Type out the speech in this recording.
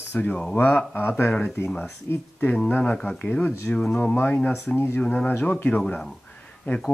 質量は与えられています。1.7×10 のマイナス27乗キログラム。